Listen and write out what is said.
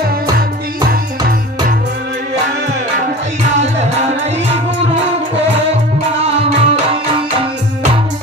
रही गुरु को नाम।